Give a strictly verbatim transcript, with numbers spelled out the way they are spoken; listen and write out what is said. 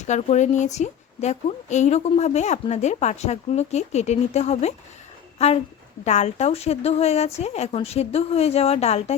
পরিষ্কার করে নিয়েছি। দেখুন, এই রকমভাবে আপনাদের পাট শাকগুলোকে কেটে নিতে হবে। আর ডালটাও সেদ্ধ হয়ে গেছে। এখন সেদ্ধ হয়ে যাওয়া ডালটা।